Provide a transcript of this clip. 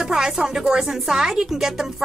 Surprise Home Decors inside. You can get them